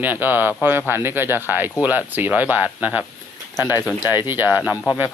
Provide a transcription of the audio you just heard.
เนี่ยก็พ่อแม่พันธุ์นี่ก็จะขายคู่ละ 400 บาทนะครับ ท่านใดสนใจที่จะนำพ่อแม่